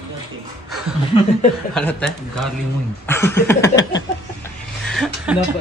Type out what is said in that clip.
Ano te? Gali mo.